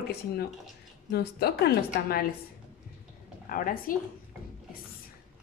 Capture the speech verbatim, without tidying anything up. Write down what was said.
Porque si no, nos tocan los tamales. Ahora sí, es.